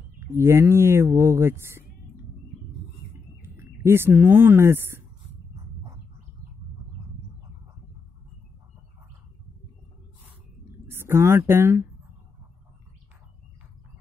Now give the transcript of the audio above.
NaOH is known as Schotten.